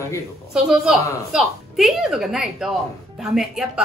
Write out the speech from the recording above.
投げるぞと。そうそうそう。そう。っていうのがないとダメ。やっぱ。